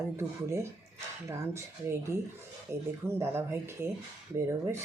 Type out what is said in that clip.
দুপুরে lunch ready. এই দেখুন দাদাভাই খেয়ে বেরোবে।